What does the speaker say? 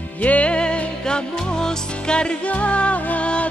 Llegamos cargados.